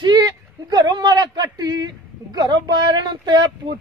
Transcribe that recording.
घर मरा कटी, घर बैरण ते।